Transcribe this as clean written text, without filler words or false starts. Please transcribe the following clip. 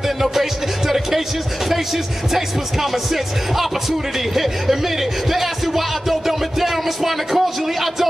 Innovation, dedications, patience, taste was common sense. Opportunity hit, admit it. They ask me why I don't dumb it down, responding cordially, I don't.